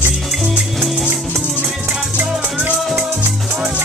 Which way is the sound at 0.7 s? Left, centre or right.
Centre.